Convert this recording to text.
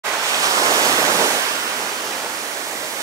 (no speech)